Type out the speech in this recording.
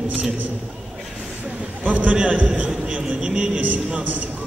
Сексом. Повторять ежедневно не менее 17.